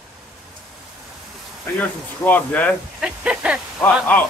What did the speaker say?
And you're subscribed, yeah? Oh.